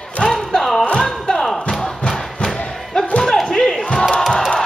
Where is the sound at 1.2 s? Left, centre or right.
Centre.